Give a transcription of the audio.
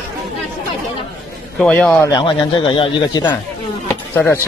那7块钱的。给我要2块钱，这个要一个鸡蛋。嗯，好。在这吃。